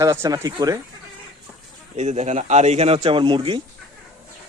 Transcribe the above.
যাচ্ছে না ঠিক করে, এই যে দেখেন। আর এইখানে হচ্ছে আমার মুরগি।